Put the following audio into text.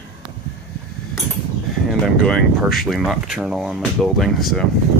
And I'm going partially nocturnal on my building, so.